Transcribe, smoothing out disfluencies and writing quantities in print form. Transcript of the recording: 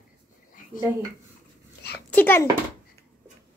दही. चिकन.